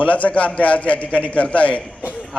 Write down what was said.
मोलाचं काम ते आज या ठिकाणी करतायत.